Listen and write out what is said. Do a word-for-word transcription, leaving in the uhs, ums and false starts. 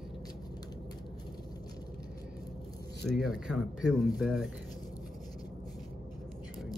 So you gotta kinda peel them back. Try to